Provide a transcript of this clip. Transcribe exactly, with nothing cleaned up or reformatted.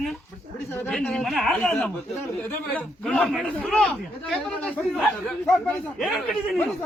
ಏನ್ ನಿಮ್ಮ ಮನೆ ಹಾಳ್ಗಳ ನಾವು? ಏನ್ ಅನ್ಕೊಂಡಿದ್ದೀನಿ ನೀನು?